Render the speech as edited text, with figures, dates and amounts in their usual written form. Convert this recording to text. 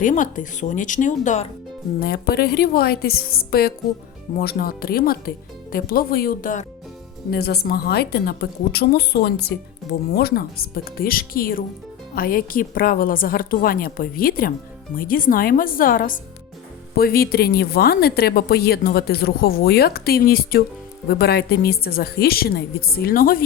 Отримати сонячний удар. Не перегрівайтесь в спеку, можна отримати тепловий удар. Не засмагайте на пекучому сонці, бо можна спекти шкіру. А які правила загартування повітрям, ми дізнаємось зараз. Повітряні ванни треба поєднувати з руховою активністю. Вибирайте місце, захищене від сильного вітру.